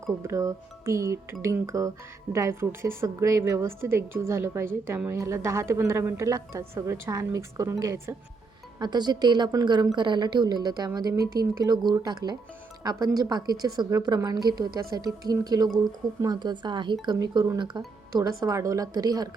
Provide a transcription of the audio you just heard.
खोबरं, पीठ, डिंक, ड्रायफ्रूट्स हे सगळे व्यवस्थित एकजीव झालं पाहिजे. त्यामुळे ह्याला 10 ते 15 मिनटं लागतात. सगळं छान मिक्स करून घ्यायचं. आता जे तेल आपण गरम करायला ठेवलेलं त्यामध्ये मी 3 किलो गूळ टाकला आहे. आपण जे बाकीचे सगळं प्रमाण घेतो त्यासाठी 3 किलो गूळ खूप महत्त्वाचा आहे, कमी करू नका, थोडासा वाढवला तरी हरकत.